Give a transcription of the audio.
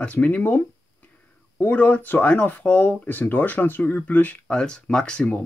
als Minimum oder zu einer Frau, ist in Deutschland so üblich, als Maximum.